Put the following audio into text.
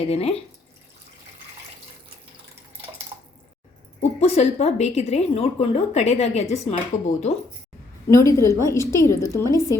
ಇದ್ದೇನೆ. ಉಪ್ಪು ಸ್ವಲ್ಪ ಬೇಕಿದ್ರೆ ನೋಡಿಕೊಂಡು ಕಡೆದಾಗಿ ಅಡ್ಜಸ್ಟ್ ಮಾಡ್ಕೋಬೋದು. ನೋಡಿದ್ರಲ್ವಾ, ಇಷ್ಟೇ ಇರೋದು, ತುಂಬಾ.